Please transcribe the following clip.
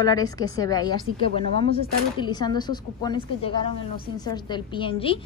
Que se ve ahí. Así que bueno, vamos a estar utilizando esos cupones que llegaron en los inserts del P&G.